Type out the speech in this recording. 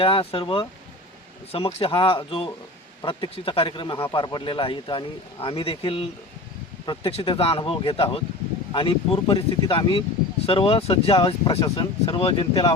त्या सर्व समक्ष हा जो प्रात्यक्षिकचा कार्यक्रम हा पार पडलेला आहे इथं आणि आम्ही देखील प्रत्यक्ष त्याचा अनुभव घेत आहोत आणि पूर परिस्थितीत आम्ही सर्व सज्ज आहोत. प्रशासन सर्व जनतेला.